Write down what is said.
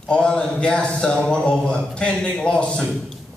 Oil and gas settlement over a pending lawsuit.